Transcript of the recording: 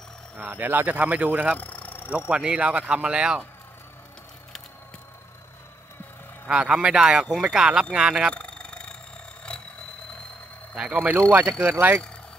เดี๋ยวเราจะทำให้ดูนะครับรกกว่านี้เราก็ทำมาแล้ว ถ้าทำไม่ได้ก็คงไม่กล้ารับงานนะครับ แต่ก็ไม่รู้ว่าจะเกิดอะไร